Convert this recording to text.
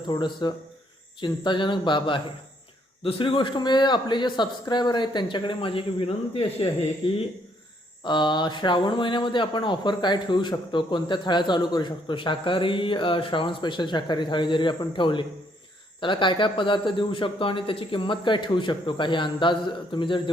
थोडंसं चिंताजनक बाब आहे. दुसरी गोष्ट म्हणजे आपले जे सबस्क्रायबर आहेत त्यांच्याकडे माझी एक विनंती अशी आहे की श्रावण महिन्यामध्ये आपण ऑफर काय ठेवू शकतो, कोणत्या थाळ्या चालू करू शकतो. शाकाहारी श्रावण स्पेशल शाकाहारी थाळी जरी आपण ठेवली, त्याला काय काय पदार्थ देऊ शकतो आणि त्याची किंमत काय ठेवू शकतो, काही अंदाज तुम्ही जर.